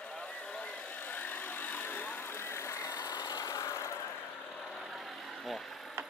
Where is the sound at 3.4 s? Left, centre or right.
Left.